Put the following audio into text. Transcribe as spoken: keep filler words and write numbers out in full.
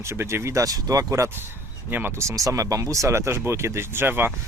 Czy będzie widać. Tu akurat nie ma, tu są same bambusy, ale też były kiedyś drzewa.